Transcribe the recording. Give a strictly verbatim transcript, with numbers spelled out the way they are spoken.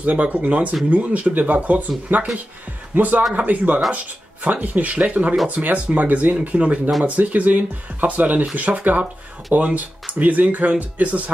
Selber gucken, neunzig Minuten, stimmt, der war kurz und knackig. Muss sagen, hat mich überrascht, fand ich nicht schlecht und habe ich auch zum ersten Mal gesehen. Im Kino habe ich ihn damals nicht gesehen, hab's leider nicht geschafft gehabt. Und wie ihr sehen könnt, ist es